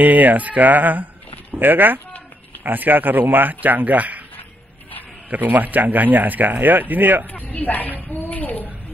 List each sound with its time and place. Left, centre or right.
0.0 s speech: right
5.4 s speech: right
7.3 s a child's voice: left